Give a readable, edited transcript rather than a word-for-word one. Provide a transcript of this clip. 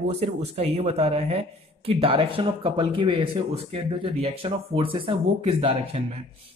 वो सिर्फ उसका ये बता रहा है कि direction of couple की वजह से उसके अंदर जो reaction of forces है वो किस डायरेक्शन में है।